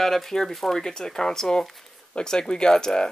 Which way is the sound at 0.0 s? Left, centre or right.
Centre.